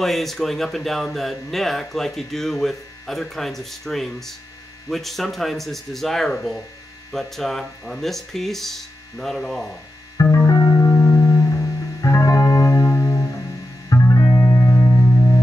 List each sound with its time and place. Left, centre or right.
0.0 s speech: centre
10.3 s music: left; by 15.3 s centre